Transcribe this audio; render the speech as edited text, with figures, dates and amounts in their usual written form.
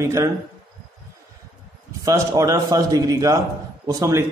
समीकरण first order first degree का, उसको हम लिखते।